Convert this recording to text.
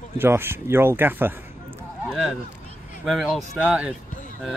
Josh, your old gaffer. Yeah, where it all started.